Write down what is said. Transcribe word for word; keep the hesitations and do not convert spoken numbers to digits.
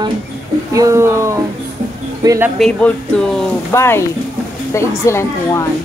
You will not be able to buy the excellent one.